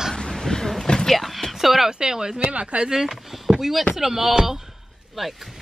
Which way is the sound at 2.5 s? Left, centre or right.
Right.